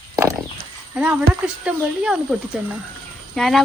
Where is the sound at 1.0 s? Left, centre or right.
Centre.